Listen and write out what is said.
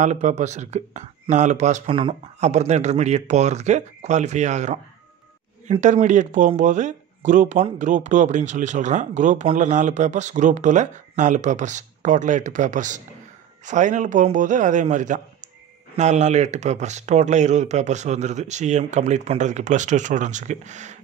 4 papers இருக்குது, 4 pass பண்ணணும். அப்புறம் தான் இன்டர்மீடியட் போகிறதுக்கு குவாலிஃபை ஆகிறோம். இன்டர்மீடியட் போகும்போது குரூப் 1, குரூப் 2 அப்படின்னு சொல்லி சொல்கிறோம். குரூப் 1ல் 4 பேப்பர்ஸ், குரூப் 2ல் 4 பேப்பர்ஸ், டோட்டலாக 8 பேப்பர்ஸ். ஃபைனல் போகும்போது அதே மாதிரி தான், 4 4 8 பேப்பர்ஸ், டோட்டலாக 20 பேப்பர்ஸ் வந்துடுது சிஎம் கம்ப்ளீட் பண்ணுறதுக்கு +2 ஸ்டூடெண்ட்ஸுக்கு.